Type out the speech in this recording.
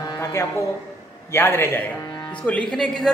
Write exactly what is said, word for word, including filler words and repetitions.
ताकि आपको याद रह जाएगा। इसको लिखने की जरूरत।